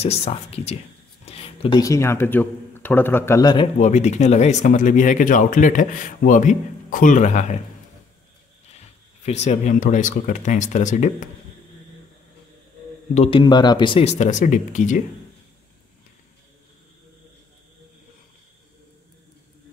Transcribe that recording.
से साफ़ कीजिए। तो देखिए यहाँ पे जो थोड़ा थोड़ा कलर है वो अभी दिखने लगा है। इसका मतलब ये है कि जो आउटलेट है वो अभी खुल रहा है। फिर से अभी हम थोड़ा इसको करते हैं इस तरह से डिप, 2-3 बार आप इसे इस तरह से डिप कीजिए।